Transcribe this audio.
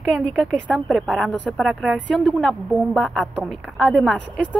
Que indica que están preparándose para la creación de una bomba atómica. Además, esto